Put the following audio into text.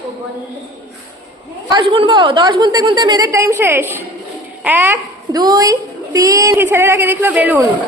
10 গুনবো, 10 গুনতে গুনতে মেয়েদের টাইম শেষ। 1 2 3। ছেলেরাকে দেখলো বেলুন।